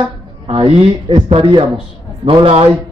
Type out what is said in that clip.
ahí estaríamos. No la hay.